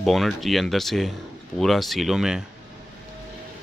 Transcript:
Bonnet ये अंदर से पूरा सीलों में है।